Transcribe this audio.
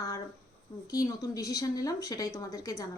আর কি নতুন ডিসিশান নিলাম সেটাই তোমাদেরকে জানালাম।